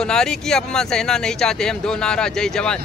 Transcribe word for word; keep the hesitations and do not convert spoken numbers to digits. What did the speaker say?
नारी की अपमान सहना नहीं चाहते हम, दो नारा जय जवान।